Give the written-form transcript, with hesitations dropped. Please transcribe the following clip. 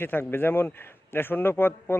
থাকবে। যেমন শূন্যপদ।